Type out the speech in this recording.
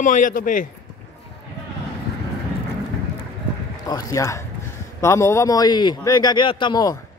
Vamos ahí a tope. Hostia. Vamos, vamos ahí. Venga, que ya estamos.